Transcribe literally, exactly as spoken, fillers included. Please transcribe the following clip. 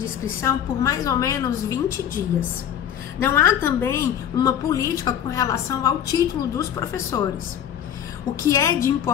De inscrição por mais ou menos vinte dias. Não há também uma política com relação ao título dos professores. O que é de importância